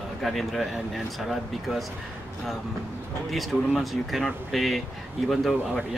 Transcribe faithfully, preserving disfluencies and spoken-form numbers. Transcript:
Ganendra and, and Sarath, because um, these tournaments you cannot play, even though our